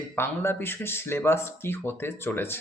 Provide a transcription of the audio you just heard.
বাংলা বিষয়ের সিলেবাস কি হতে চলেছে।